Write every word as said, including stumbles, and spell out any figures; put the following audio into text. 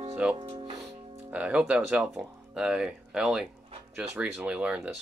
So, I hope that was helpful. I, I only just recently learned this.